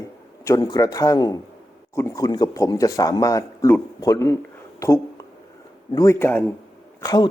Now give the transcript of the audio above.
จนกระทั่ง คุณกับผมจะสามารถหลุดพ้นทุกข์ ด้วยการเข้า